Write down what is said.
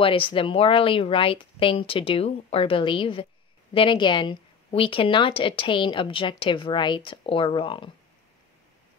What is the morally right thing to do or believe, then again, we cannot attain objective right or wrong.